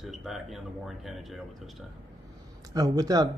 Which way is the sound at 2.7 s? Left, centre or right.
Centre.